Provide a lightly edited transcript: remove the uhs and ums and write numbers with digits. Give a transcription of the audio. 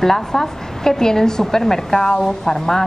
Plazas que tienen supermercados, farmacias.